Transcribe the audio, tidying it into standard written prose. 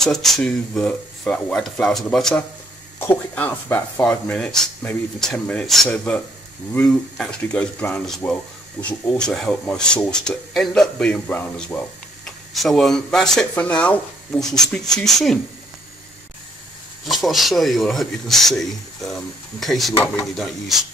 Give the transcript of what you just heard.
To the flour, we'll add the flour to the butter, cook it out for about 5 minutes, maybe even 10 minutes, so the roux actually goes brown as well, which will also help my sauce to end up being brown as well. So that's it for now. We shall speak to you soon. Just thought I'd show you, I hope you can see, in case you like me and you don't use